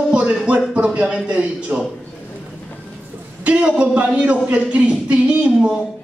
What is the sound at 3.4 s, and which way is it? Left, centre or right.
A man's voice, right.